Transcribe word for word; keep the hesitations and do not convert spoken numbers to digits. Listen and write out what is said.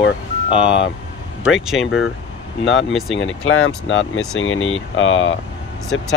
Uh, brake chamber, not missing any clamps, not missing any uh, zip ties.